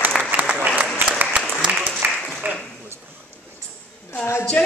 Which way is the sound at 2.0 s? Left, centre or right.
Right.